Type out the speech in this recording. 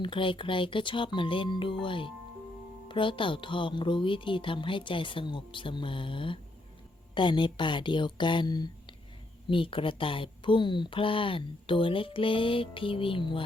ใครๆก็ชอบมาเล่นด้วย เพราะเต่าทองรู้วิธีทำให้ใจสงบเสมอ แต่ในป่าเดียวกัน มีกระต่ายพุ่งพล่านตัวเล็กๆที่วิ่งไว